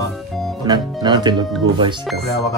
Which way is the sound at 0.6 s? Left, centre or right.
Centre.